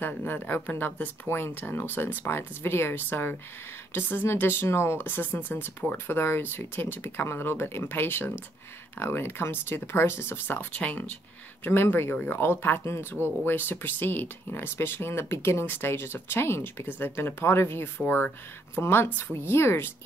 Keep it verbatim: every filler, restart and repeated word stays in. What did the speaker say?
That, that opened up this point and also inspired this video. So just as an additional assistance and support for those who tend to become a little bit impatient uh, when it comes to the process of self-change. Remember, your, your old patterns will always supersede, you know, especially in the beginning stages of change, because they've been a part of you for, for months, for years.